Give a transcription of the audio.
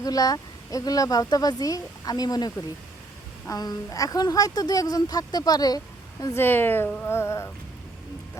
এগুলা ভাওতাবাজি আমি মনে করি। এখন হয়তো দু একজন থাকতে পারে যে।